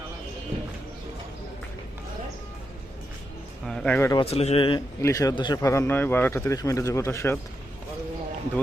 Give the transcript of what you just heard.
আর 11টা 45-এ ইলিশের উদ্দেশ্যে ফারান 9, 12টা 30 মিনিটে যুবতার সাথ।